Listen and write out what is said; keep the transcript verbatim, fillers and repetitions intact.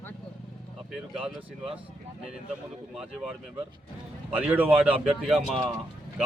నా పేరు గాజుల శ్రీనివాస్. నేను ఇంతకుముందుకు మాజీ వార్డు మెంబర్, పదిహేడో వార్డు అభ్యర్థిగా మా.